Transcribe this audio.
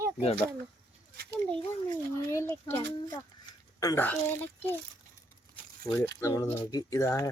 ഇത് കണ്ടോ? ഒരു നമ്മൾ നോക്കി ഇതാ.